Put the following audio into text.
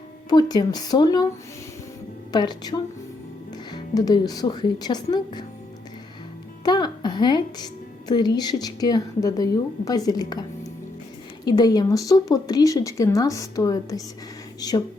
Потім солю, перчу, додаю сухий часник та геть трішечки додаю базиліка. І даємо супу трішечки настоятись, щоб